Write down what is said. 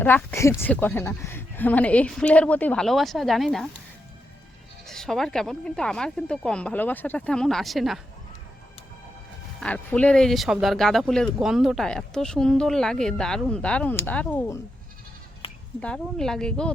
রাখতে ইচ্ছে করে না। মানে এই ফুলের প্রতি ভালোবাসা জানি না সবার কেমন, কিন্তু আমার কিন্তু কম, ভালোবাসাটা তেমন আসে না। আর ফুলের এই যে শব্দ আর গাঁদা ফুলের গন্ধটা এত সুন্দর লাগে, দারুণ দারুণ দারুণ দারুণ লাগে গো।